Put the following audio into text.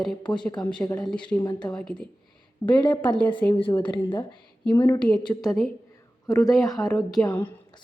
ಪೋಷಕಾಂಶಗಳಲ್ಲಿ ಶ್ರೀಮಂತವಾಗಿದೆ. ಬೇಳೆ ಪಲ್ಯ ಸೇವಿಸುವುದರಿಂದ ಇಮ್ಯುನಿಟಿ ಹೆಚ್ಚುತ್ತದೆ, ಹೃದಯ ಆರೋಗ್ಯ.